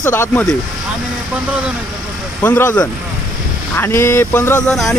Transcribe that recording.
आतमध्ये? आम्ही 15 जण आहे सर. 15 जण आणि 15 जण आणि.